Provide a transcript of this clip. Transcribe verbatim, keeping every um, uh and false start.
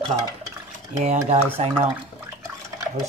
Cup. Yeah, guys, I know. I was